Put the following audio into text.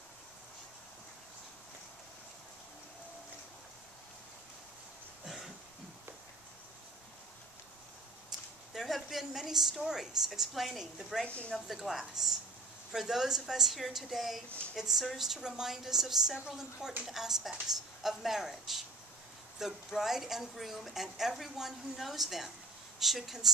There have been many stories explaining the breaking of the glass. For those of us here today, it serves to remind us of several important aspects of marriage. The bride and groom and everyone who knows them should consider.